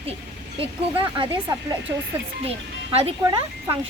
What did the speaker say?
ఎక్కువగా అదే సప్లై చూస్తుంది స్ప్లీన్, అది కూడా ఫంక్షన్.